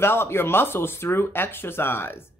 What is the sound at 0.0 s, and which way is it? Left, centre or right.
A woman's voice, left.